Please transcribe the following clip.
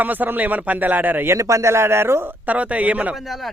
సంవత్సరంలో ఏమైనా పందాలు ఆడారా? ఎన్ని పందాలు ఆడారు? తర్వాత ఏమైనా?